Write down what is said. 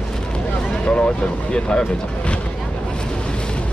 倒落去，伊个台仔袂。